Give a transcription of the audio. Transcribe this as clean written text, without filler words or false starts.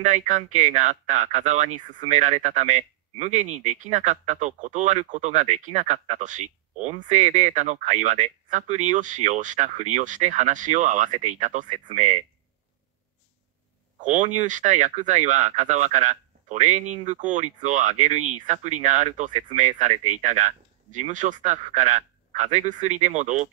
頼関係があった赤澤に勧められたため、無下にできなかったと断ることができなかったとし、音声データの会話でサプリを使用したふりをして話を合わせていたと説明。購入した薬剤は赤澤から、トレーニング効率を上げるいいサプリがあると説明されていたが、事務所スタッフから、風邪薬でもドー